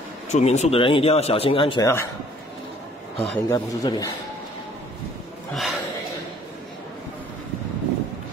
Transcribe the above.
住民宿的人一定要小心安全啊！啊，应该不是这边。啊。